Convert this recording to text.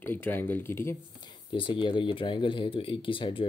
एक ट्रायंगल की, ठीक है। जैसे कि अगर ये ट्रायंगल है तो एक की साइड जो है।